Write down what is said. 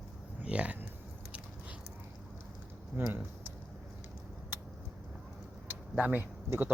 Yan. Dami. Hindi ko to.